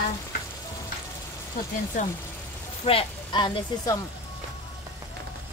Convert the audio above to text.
Put in some fresh, and this is some.